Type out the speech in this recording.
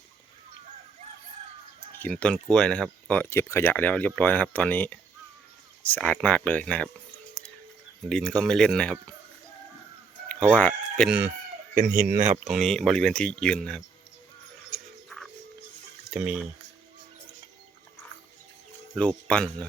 กินต้นกล้วยนะครับ ก็เก็บขยะแล้วเรียบร้อยนะครับ ตอนนี้ สะอาดมากเลยนะครับ ดินก็ไม่เล่นนะครับ เพราะว่าเป็นหินนะครับ ตรงนี้บริเวณที่ยืนนะครับ จะมี รูปปั้นนะ